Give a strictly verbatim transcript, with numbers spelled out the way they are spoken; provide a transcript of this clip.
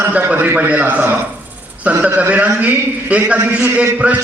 आमच्या पदरी पडलेला असावा. संत कबीरांनी एका दिवशी एक प्रश्न.